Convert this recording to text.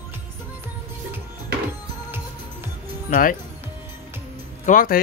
Đấy. Các bác thấy.